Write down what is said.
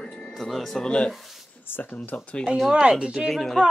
Don't know, let's have a look. Second top tweet. Are you alright? Did you even cry?